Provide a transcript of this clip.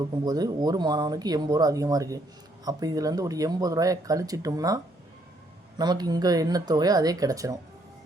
கொடுக்கும்போது ஒரு மாணவனுக்கு 80 ரூபா அதிகமாக இருக்குது. அப்போ இதுலேருந்து ஒரு 80 ரூபாயை கழிச்சிட்டோம்னா நமக்கு இங்கே என்ன தொகையோ அதே கிடச்சிரும்.